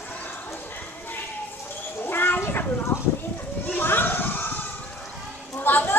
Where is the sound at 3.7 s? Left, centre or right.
Left.